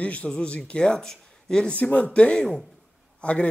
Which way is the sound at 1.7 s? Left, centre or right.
Left.